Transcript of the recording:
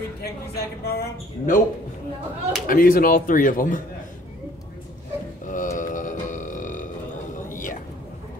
Tenkies I can borrow? Nope. I'm using all three of them. Yeah.